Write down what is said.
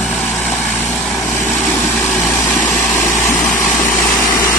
(no speech)